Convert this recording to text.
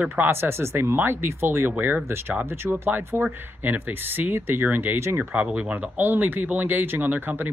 Processes, they might be fully aware of this job that you applied for. And if they see that you're engaging, you're probably one of the only people engaging on their company.